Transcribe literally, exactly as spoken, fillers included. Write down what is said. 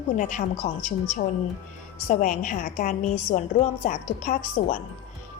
คุณธรรมของชุมชน แสวงหาการมีส่วนร่วมจากทุกภาคส่วน